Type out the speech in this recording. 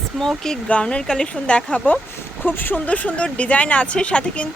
Smoky গাউনের collection দেখাবো। খুব সুন্দর সুন্দর ডিজাইন আছে, সাথে কিন্তু।